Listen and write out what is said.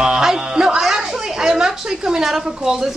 I am actually coming out of a cold this